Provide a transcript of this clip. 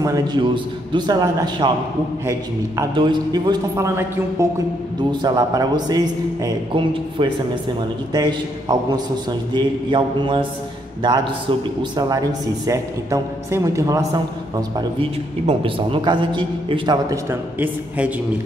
Semana de uso do celular da Xiaomi, o Redmi A2, e vou estar falando aqui um pouco do celular para vocês, como foi essa minha semana de teste, algumas funções dele e algumas dados sobre o celular em si, certo? Então, sem muita enrolação, vamos para o vídeo. E bom, pessoal, no caso aqui eu estava testando esse Redmi.